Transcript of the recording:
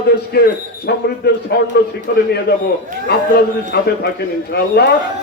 বাংলাদেশকে সমৃদ্ধের স্বর্ণ শিখরে নিয়ে যাব, আপনারা যদি সাথে থাকেন ইনশাআল্লাহ।